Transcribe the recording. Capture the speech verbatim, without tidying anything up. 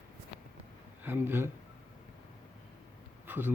Hem de fırın.